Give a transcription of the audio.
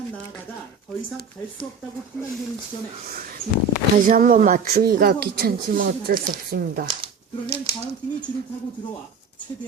나아가다 더 이상 갈 수 없다고 판단되는 지점에 다시 한번 맞추기가 귀찮지만 어쩔 수 없습니다. 그러면 다음 팀이 줄을 타고 들어와 최대.